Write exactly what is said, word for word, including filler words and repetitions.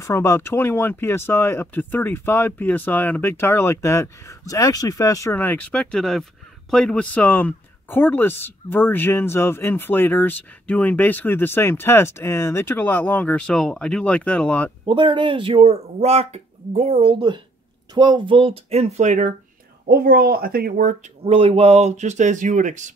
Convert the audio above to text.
From about twenty-one P S I up to thirty-five P S I on a big tire like that. It's actually faster than I expected. I've played with some cordless versions of inflators doing basically the same test, and they took a lot longer, so I do like that a lot. Well, there it is, your Rockgorld twelve volt inflator. Overall, I think it worked really well, just as you would expect.